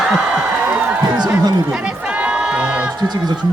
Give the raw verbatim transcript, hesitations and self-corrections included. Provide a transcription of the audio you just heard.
횡성 한우고기. 아, 주최 측에서 준비.